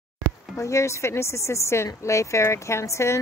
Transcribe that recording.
Well, here's fitness assistant Leif Erik Hansen.